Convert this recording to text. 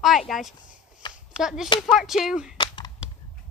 Alright, guys. So this is part 2.